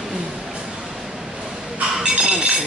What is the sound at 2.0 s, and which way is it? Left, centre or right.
Clink, right.